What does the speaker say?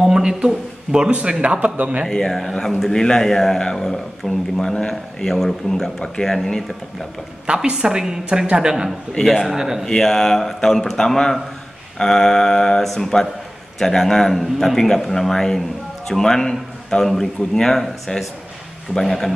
Momen itu bonus sering dapat dong ya? Iya, alhamdulillah ya, walaupun gimana ya, walaupun nggak pakaian ini tetap dapat. Tapi sering sering cadangan waktu udah sering cadangan. Iya, tahun pertama sempat cadangan, tapi nggak pernah main. Cuman tahun berikutnya saya kebanyakan.